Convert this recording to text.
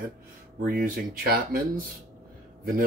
We're using Chapman's vanilla.